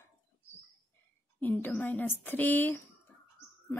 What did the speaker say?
into -3.